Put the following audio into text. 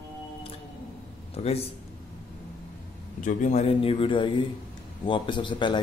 तो गाइस जो भी हमारी न्यू वीडियो आएगी वो आप पे सबसे पहले।